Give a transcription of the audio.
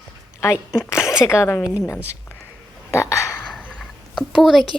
Ay, tekrardan bindim yanlışlıkla. Da, buradaki.